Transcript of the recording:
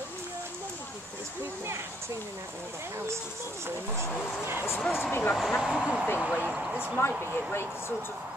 There's people cleaning out all the houses, so initially It's supposed to be like an African thing where you, this might be it, where you can sort of.